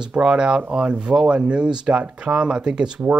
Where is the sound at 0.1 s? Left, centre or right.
Right.